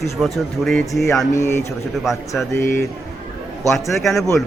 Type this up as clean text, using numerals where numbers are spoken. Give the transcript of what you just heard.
25 বছর ধরে যে আমি এই ছোটো ছোটো বাচ্চাদের কেন বলবো।